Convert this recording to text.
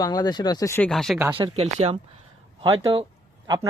বাংলাদেশে রয়েছে সেই ঘাসের ক্যালসিয়াম হয়তো আপনার।